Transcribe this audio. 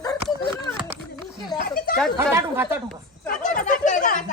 चाटून खा, चाटून खा.